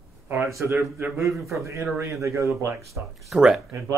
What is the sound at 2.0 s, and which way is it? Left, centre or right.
Speech, right.